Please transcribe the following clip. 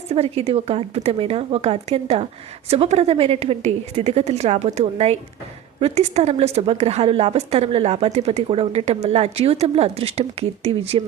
వారికి ఇది ఒక అద్భుతమైన, ఒక అత్యంత శుభప్రదమైనటువంటి స్థితిగతులు రాబోతూ ఉన్నాయి. వృత్తి స్థానంలో శుభగ్రహాలు, లాభస్థానంలో లాభాధిపతి కూడా ఉండటం వల్ల జీవితంలో అదృష్టం, కీర్తి, విజయం.